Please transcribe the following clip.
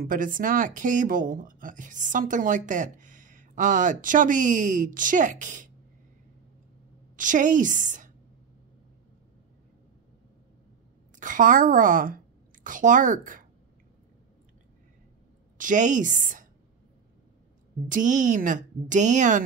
But it's not Cable, something like that. Chubby Chick, Chase, Kara, Clark, Jace, Dean, Dan.